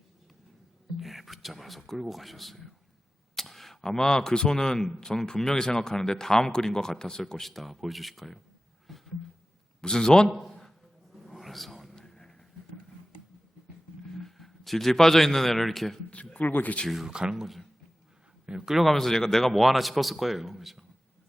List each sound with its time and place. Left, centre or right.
0.9 s a man's voice: centre
8.9 s a sound: centre
9.8 s speech: centre
11.1 s a sound: centre
11.9 s a sound: centre
14.1 s a man's voice: centre
16.0 s a sound: left
16.4 s speech: left
17.1 s speech: right
17.3 s a man's voice: centre
18.4 s speech: centre
18.8 s a man's voice: centre